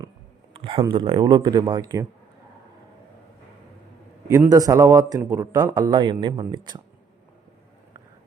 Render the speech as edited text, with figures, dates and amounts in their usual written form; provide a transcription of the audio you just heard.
அல்ஹம்துலில்லாஹ், எவ்வளோ பெரிய பாக்கியம். இந்த சலவாத்தின் பொருட்டால் அல்லாஹ் என்னை மன்னிச்சான்.